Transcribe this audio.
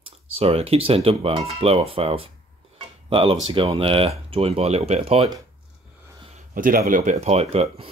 Sorry, I keep saying dump valve, blow off valve. That'll obviously go on there, joined by a little bit of pipe. I did have a little bit of pipe, but